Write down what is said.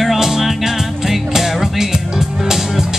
You're all I got, take care of me.